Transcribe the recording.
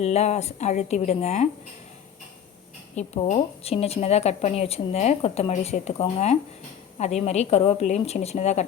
நல்லா அழுத்தி விடுங்க. இப்போது சின்ன சின்னதாக கட் பண்ணி வச்சுருந்த கொத்தமல்லி சேர்த்துக்கோங்க. அதே மாதிரி கருவேப்பிலையும் சின்ன சின்னதாக கட்.